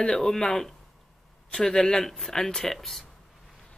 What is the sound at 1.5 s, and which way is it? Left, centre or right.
Speech, centre.